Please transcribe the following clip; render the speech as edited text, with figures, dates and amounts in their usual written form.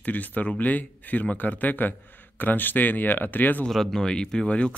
400 рублей, фирма Картека. Кронштейн я отрезал родной и приварил к